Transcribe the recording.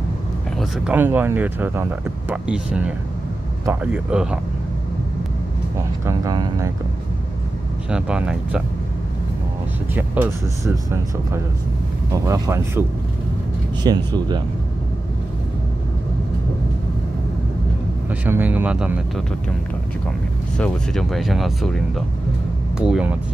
我是钢管列车长的110年8月2号。哇，刚刚那个，现在不知道哪一站。哦，时间24分，手快就是。哦，我要还速，限速这样。那下面个马达没多多点到这个面，设五次就不香港树林的，不用了。